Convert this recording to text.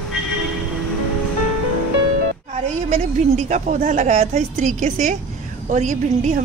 अरे ये मैंने भिंडी का पौधा लगाया था इस तरीके से, और ये भिंडी।